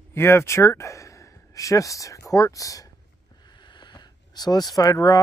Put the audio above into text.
You have chert, schist, quartz, silicified rock.